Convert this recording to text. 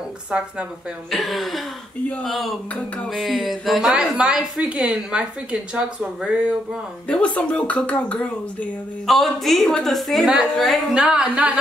Socks never fail me. Yo, oh, cookout man, feet. My freaking Chucks were real brown. There was some real cookout girls there. Man. OD with the sandals, right? Nah.